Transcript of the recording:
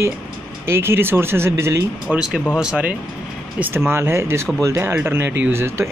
एक ही रिसोर्सेज है बिजली और उसके बहुत सारे इस्तेमाल है, जिसको बोलते हैं अल्टरनेटिव यूजेस। तो।